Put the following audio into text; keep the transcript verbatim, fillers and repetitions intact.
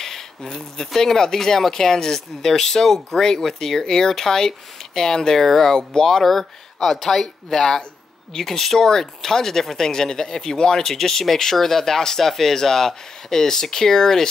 The thing about these ammo cans is they're so great with their airtight and their uh, water uh, tight that you can store tons of different things in it if you wanted to, just to make sure that that stuff is uh, is secured, is